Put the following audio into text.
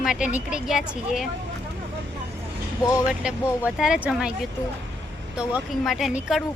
માટે નીકળી ગયા છીએ. બહુ એટલે બહુ વધારે જમાઈ ગયું હતું, તો વોકિંગ માટે નીકળવું.